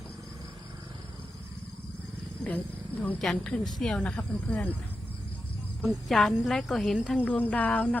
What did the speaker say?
ดวงจันทร์ครึ่งเสี้ยวนะคะเพื่อนๆดวงจันทร์และก็เห็นทั้งดวงดาวนะ